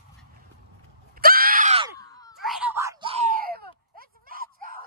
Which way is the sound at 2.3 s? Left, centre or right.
Centre.